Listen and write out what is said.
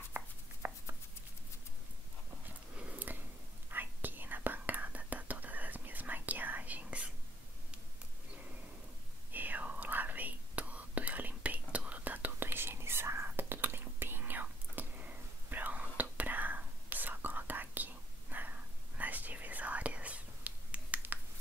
Aqui na bancada tá todas as minhas maquiagens. Eu lavei tudo, eu limpei tudo, tá tudo higienizado, tudo limpinho. Pronto pra só colocar aqui na, nas divisórias.